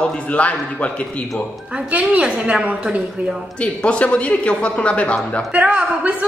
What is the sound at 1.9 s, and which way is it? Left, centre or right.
A woman's voice, centre.